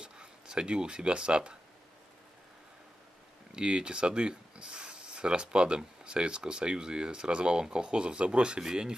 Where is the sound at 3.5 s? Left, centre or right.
Centre.